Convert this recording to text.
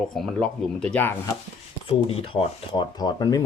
ของมันล็อกอยู่มันจะยากนะครับ สู้ดีถอดถอดถอดมันไม่เหมือน